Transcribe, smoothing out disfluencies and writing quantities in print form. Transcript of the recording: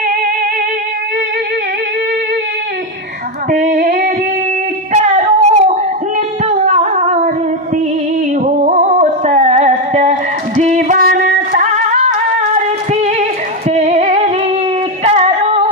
तेरी करूं नित आरती हो सत्य जीवन सारथी, तेरी करूं।